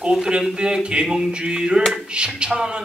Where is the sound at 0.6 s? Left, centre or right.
Right.